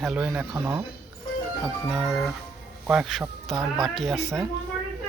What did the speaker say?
Halloween এখনও আপনার কয়েক সপ্তাহ বাকি আছে।